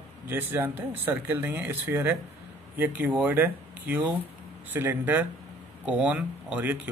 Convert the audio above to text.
जैसे जानते हैं सर्कल नहीं है, स्फीयर है, ये क्यूबॉइड है, क्यूब, सिलेंडर, कोन और ये।